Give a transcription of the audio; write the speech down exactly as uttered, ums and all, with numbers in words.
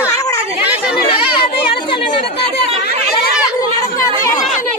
Election நடக்காது, election நடக்காது, election நடக்காது, எலெக்ஷன்.